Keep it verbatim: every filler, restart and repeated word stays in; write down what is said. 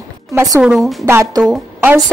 मसूड़ों, दांतों और।